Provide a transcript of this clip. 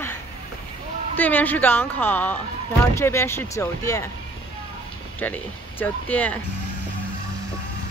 对面是港口，然后这边是酒店，这里酒店。